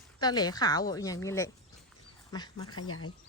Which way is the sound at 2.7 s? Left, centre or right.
Left.